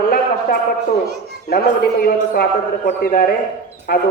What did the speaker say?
ಎಲ್ಲ ಕಷ್ಟಪಟ್ಟು ನಮಗೆ ನಿಮಗೆ ಇವತ್ತು ಸ್ವಾತಂತ್ರ್ಯ ಕೊಟ್ಟಿದ್ದಾರೆ. ಅದು.